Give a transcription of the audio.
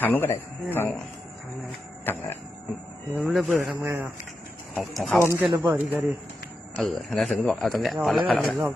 ทางนู้นก็ได้ทาง ทางไหน ทางนั้น เดี๋ยวมันระเบิดทำไงอ่ะ ของเขา โฟมจะระเบิดอีกอะดิ เออแล้วถึงบอกเอาตรงเนี้ยพอแล้วพอแล้ว เรา